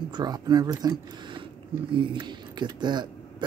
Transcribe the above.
Dropping everything. Let me get that.